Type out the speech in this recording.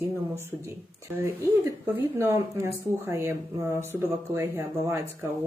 Суді. І, відповідно, слухає судова колегія Балацька.